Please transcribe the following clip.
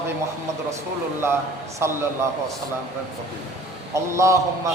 মোহাম্মদ রাসূলুল্লাহ সাল্লাল্লাহু আলাইহি সাল্লামের প্রতি। আল্লাহুম্মা।